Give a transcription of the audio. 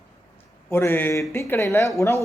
ஒரு டீ கடையில் உணவு.